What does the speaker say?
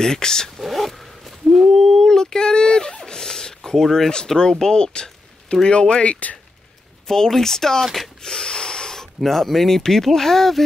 Ooh, look at it. 1/4 inch throw bolt, 308, folding stock. Not many people have it.